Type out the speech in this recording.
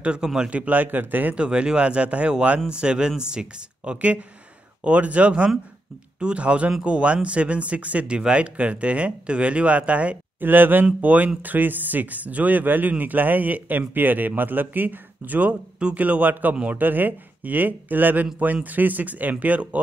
को मल्टीप्लाई करते हैं तो वैल्यू आ जाता है 176। ओके, और जब हम 2000 को 176 से डिवाइड करते हैं तो वैल्यू आता है 11.36। जो ये वैल्यू निकला है ये एम्पियर है, मतलब कि जो 2 किलोवाट का मोटर है ये 11.36 एम्पियर।